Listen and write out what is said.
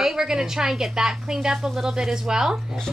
We're going to try and get that cleaned up a little bit as well.